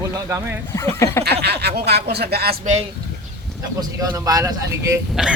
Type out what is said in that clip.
Wala gamit. Ako ka ako sa gaas, bay. Tapos ikaw nang bahala sa alige.